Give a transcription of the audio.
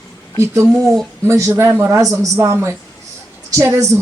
І тому ми живемо разом з вами через.